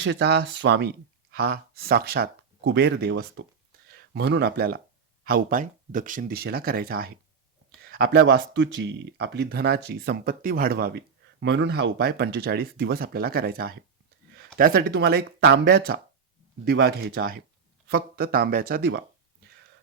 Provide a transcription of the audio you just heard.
दिशेचा स्वामी हा साक्षात कुबेर देव असतो, म्हणून आपल्याला हा उपाय दक्षिण दिशेला करायचा आहे. आपल्या वास्तूची, आपली धनाची संपत्ती वाढवावी म्हणून हा उपाय 45 दिवस आपल्याला करायचा आहे. त्यासाठी तुम्हाला एक तांब्याचा दिवा घ्यायचा आहे, फक्त तांब्याचा दिवा.